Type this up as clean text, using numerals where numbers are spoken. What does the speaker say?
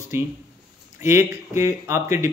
थी। एक के आपके।